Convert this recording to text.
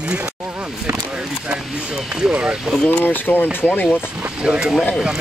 But when we're scoring 20, what does it matter?